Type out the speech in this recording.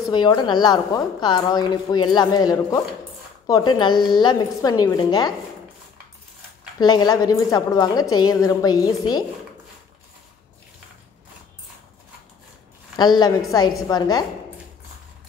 சுவையோடு நல்லாயிருக்கும். காரம் இனிப்பு எல்லாமே அதில் இருக்கும். போட்டு நல்லா மிக்ஸ் பண்ணி விடுங்க. பிள்ளைங்களாம் விரும்பி சாப்பிடுவாங்க. செய்கிறது ரொம்ப ஈஸி. நல்லா மிக்ஸ் ஆயிடுச்சு பாருங்கள்.